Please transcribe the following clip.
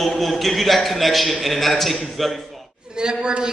Will give you that connection, and then that'll take you very far. Networking.